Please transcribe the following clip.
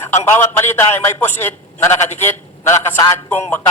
Ang bawat malita ay may post-it na nakadikit na nakasaad kung magkano.